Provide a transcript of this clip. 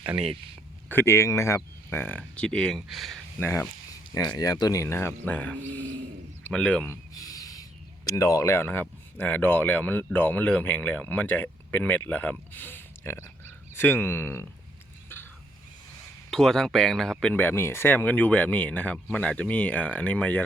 อันนี้ คิดเองนะครับคิดเอง นะครับอย่างตัวนี้นะครับ มันเริ่ม เป็นดอกแล้วนะครับดอกแล้วมันดอกมันเริ่มแห้งแล้ว มันจะเป็นเม็ดแล้วครับ ซึ่ง ทั่วทั้งแปลงนะครับ เป็นแบบนี้แซมกันอยู่แบบนี้นะครับ มันอาจจะมีอันนี้มาย